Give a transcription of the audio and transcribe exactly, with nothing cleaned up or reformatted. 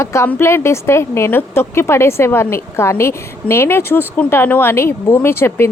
Complaint ఇస్తే నేను తొక్కి పడేసేవాడిని, కానీ నేనే చూసుకుంటాను అని భూమి చెప్పింది.